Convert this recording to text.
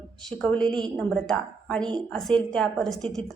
शिकवलेली नम्रता आणि असेल त्या परिस्थितीत.